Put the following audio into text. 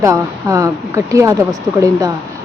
ಗಟ್ಟಿಯಾದ ವಸ್ತುಗಳಿಂದ.